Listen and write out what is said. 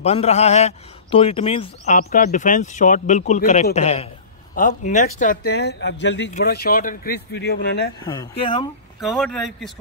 बन रहा है तो it means आपका डिफेंस शॉट बिल्कुल करेक्ट है। अब नेक्स्ट आते हैं, अब जल्दी बड़ा short and crisp video बनाना है कि हम कवर ड्राइव किसको।